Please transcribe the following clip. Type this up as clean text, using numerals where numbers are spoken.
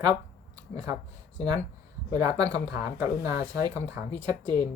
ครับนะครับฉะนั้นเวลาตั้งคำถามกรุณาใช้คำถามที่ชัดเจน